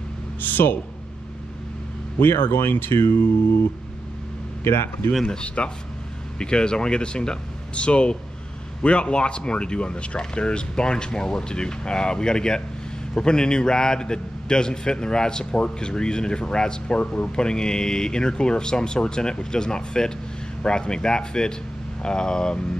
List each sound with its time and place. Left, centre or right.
0.4 s speech: left
2.1 s speech: left
4.6 s speech: left
5.2 s a man's voice: centre